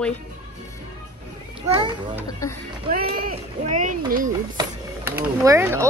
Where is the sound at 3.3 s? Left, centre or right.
Centre.